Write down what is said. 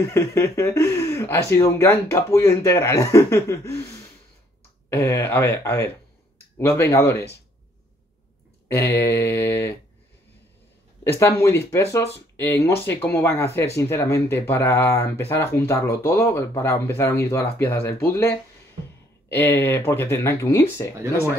Ha sido un gran capullo integral. A ver, a ver. Los Vengadores. Están muy dispersos. No sé cómo van a hacer, sinceramente, para empezar a juntarlo todo, para empezar a unir todas las piezas del puzzle. Porque tendrán que unirse. Yo tengo